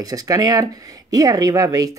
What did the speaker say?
A escanear y arriba veis.